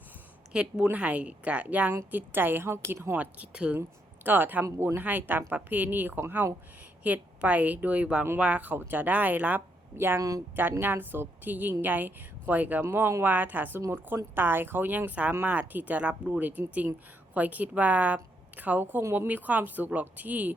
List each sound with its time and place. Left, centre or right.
0.5 s a woman's voice: centre; by 3.2 s right
3.2 s speech: centre
3.8 s a woman's voice: right
7.0 s a woman's voice: right
10.2 s speech: right
10.5 s a woman's voice: right